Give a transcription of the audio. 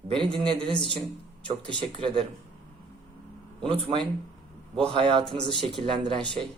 Beni dinlediğiniz için çok teşekkür ederim. Unutmayın, bu hayatınızı şekillendiren şey.